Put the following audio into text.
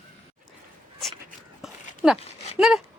എന്നാ.